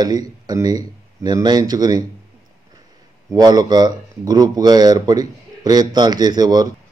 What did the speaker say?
అని నిర్ణయించుకుని వాళ్ళొక గ్రూపుగా ఏర్పడి ప్రయత్నాలు చేసేవారు.